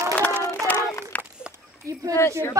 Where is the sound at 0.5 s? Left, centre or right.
Left.